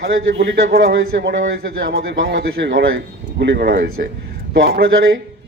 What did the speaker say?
ঘাড়ে যে গুলিটা করা হয়েছে, মনে হয়েছে যে আমাদের বাংলাদেশের ঘরে গুলি করা হয়েছে। তো আমরা জানি।